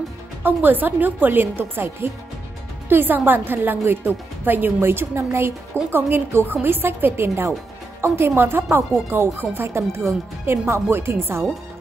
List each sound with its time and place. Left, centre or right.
0.4 s a woman's voice: right